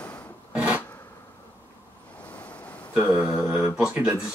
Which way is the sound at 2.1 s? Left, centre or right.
Centre.